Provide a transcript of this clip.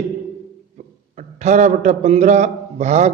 18/15 भाग।